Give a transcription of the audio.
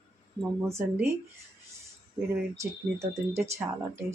మోమోస్ అండి. వేడి వేడి చట్నీతో తింటే చాలా టేస్ట్.